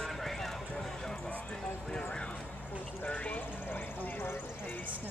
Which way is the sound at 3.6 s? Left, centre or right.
Left.